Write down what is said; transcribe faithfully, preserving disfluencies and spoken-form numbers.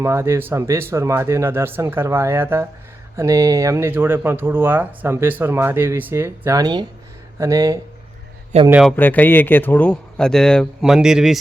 મહાદેવ સ્તંભેશ્વર મહાદેવના દર્શન કરવા આવ્યા હતા અને એમની જોડે પણ થોડું આ સ્તંભેશ્વર મહાદેવ વિશે જાણીએ અને એમને આપણે કહીએ કે થોડું આજે મંદિર વિશે.